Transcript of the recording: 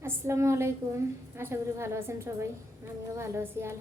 আসসালামু আলাইকুম, আশা করি ভালো আছেন সবাই। আমিও ভালো আছি।